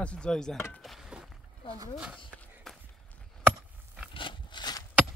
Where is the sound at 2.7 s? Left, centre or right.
Centre.